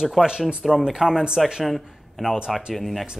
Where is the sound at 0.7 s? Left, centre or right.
Centre.